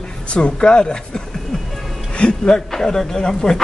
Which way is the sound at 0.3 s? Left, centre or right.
Left.